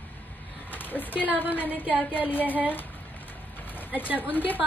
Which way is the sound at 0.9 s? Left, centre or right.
Left.